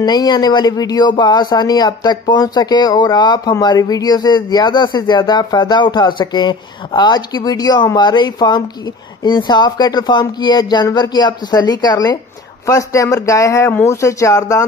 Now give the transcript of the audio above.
नई आने वाली वीडियो बआसानी आप तक पहुंच सके और आप हमारी वीडियो से ज़्यादा से ज़्यादा फ़ायदा उठा सकें। आज की वीडियो हमारे ही फार्म की, इंसाफ कैटल फार्म की है। जानवर की आप तसल्ली कर लें। फर्स्ट टाइमर गाय है, मुंह से चार दांत।